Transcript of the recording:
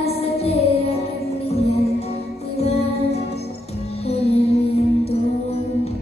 De piedra que envidian y van con el viento.